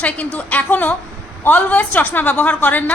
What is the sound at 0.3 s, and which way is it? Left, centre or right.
A woman's voice, left.